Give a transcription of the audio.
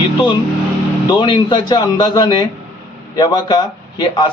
इथून 2 इंचाच्या अंदाजाने या बघा हे.